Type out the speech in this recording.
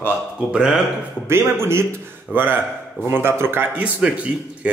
Ó, ficou branco, ficou bem mais bonito. Agora eu vou mandar trocar isso daqui, que